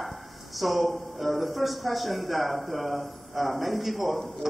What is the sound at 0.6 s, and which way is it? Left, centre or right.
Speech, centre.